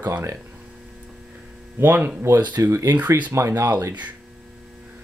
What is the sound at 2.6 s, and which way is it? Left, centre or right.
Speech, right.